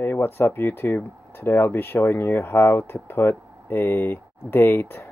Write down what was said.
Hey, what's up YouTube? Today I'll be showing you how to put a date